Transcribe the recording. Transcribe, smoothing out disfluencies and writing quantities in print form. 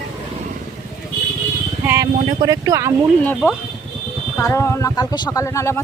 হ্যাঁ, মনে করে একটু আমুল নেব, কারণ কালকে সকালে নাহলে আমার।